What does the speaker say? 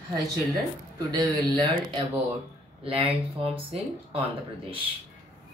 Hi children, today we will learn about landforms in Andhra Pradesh.